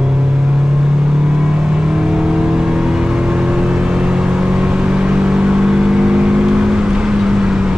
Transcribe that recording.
(no speech)